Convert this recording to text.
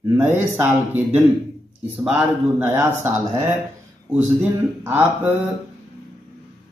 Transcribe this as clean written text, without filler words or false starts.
नए साल के दिन, इस बार जो नया साल है उस दिन आप।